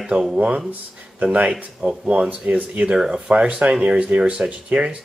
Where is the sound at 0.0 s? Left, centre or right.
Centre.